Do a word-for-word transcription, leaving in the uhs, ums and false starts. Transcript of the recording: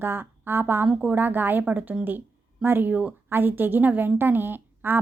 ఆ పాము కూడా గాయపడుతుంది మరియు అది తెగిన వెంటనే ఆ.